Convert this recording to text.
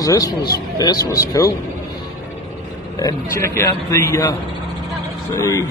This was cool. And check out the see.